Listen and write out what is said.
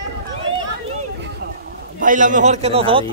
Baila mejor que nosotros.